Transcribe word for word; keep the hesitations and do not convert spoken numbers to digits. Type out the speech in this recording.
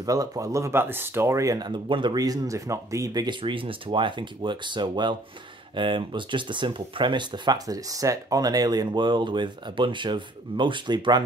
Develop. What I love about this story, and, and the, one of the reasons, if not the biggest reason as to why I think it works so well, um, was just the simple premise, the fact that it's set on an alien world with a bunch of mostly brand